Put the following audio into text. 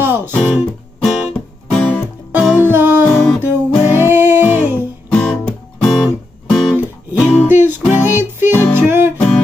Lost along the way. In this great future.